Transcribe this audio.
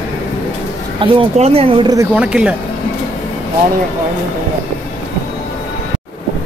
அது உன் குழந்தைய அங்கே விடுறதுக்கு உனக்கு இல்லை. நானே குழந்தைய.